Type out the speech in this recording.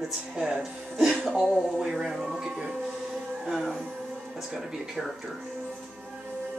Its head all the way around. Look at you. That's got to be a character.